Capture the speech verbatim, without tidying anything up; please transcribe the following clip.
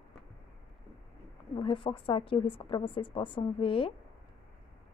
Vou reforçar aqui o risco pra vocês possam ver.